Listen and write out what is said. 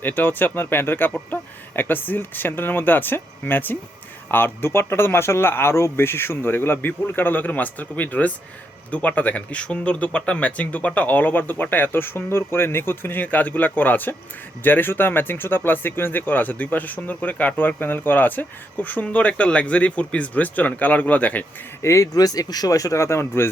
এটা হচ্ছে আপনার প্যান্টের কাপড়টা, একটা সিল্ক সেন্টারের মধ্যে আছে ম্যাচিং। আর দুপাট্টাটা মাশাআল্লাহ আরও বেশি সুন্দর। এগুলো বিপুল ক্যাটালগের master copy dress. Dupatta দেখেন কি সুন্দর dupatta, matching dupatta, all over dupatta এত সুন্দর করে নিখুঁত ফিনিশিং এর কাজগুলো করা আছে। জারি সুতা, ম্যাচিং সুতা প্লাস সিকোয়েন্স দিয়ে করা আছে। দুই পাশে সুন্দর করে কাটওয়ার্ক প্যানেল করা আছে। খুব সুন্দর একটা luxury four piece dress. চলেন কালারগুলো দেখাই। এই ড্রেস 2100-2200 টাকাতে আমার ড্রেস।